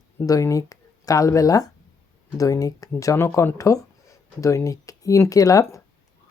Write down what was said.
Dainik Kalbela, Dainik Janakantha, Dainik Inqilab.